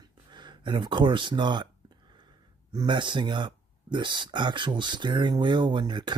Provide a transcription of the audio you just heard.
And of course not messing up this actual steering wheel when you're